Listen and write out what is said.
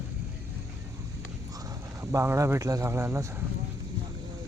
बांगडा भेटला सगळ्यांनाच.